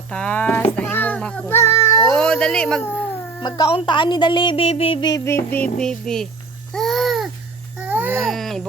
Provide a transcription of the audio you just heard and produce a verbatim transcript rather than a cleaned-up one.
Tas na imong makuha. Oh, dali mag magkauntaan ni dali, baby, baby, baby, baby. Mm,